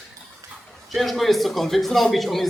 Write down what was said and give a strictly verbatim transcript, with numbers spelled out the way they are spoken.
Ciężko jest cokolwiek zrobić, on jest